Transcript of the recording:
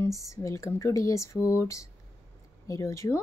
Welcome to DS foods. ఈరోజు